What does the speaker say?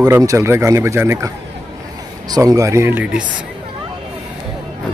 Programme चल रहा है गाने बजाने का, सॉन्ग गा रही हैं लेडीज।